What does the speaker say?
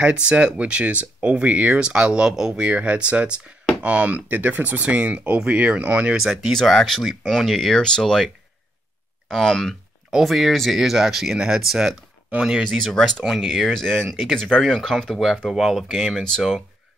Headset, which is over ears. I love over ear headsets. The difference between over ear and on ear is that these are actually on your ear. So like, over ears, your ears are actually in the headset. On ears, these rest on your ears, and it gets very uncomfortable after a while of gaming. So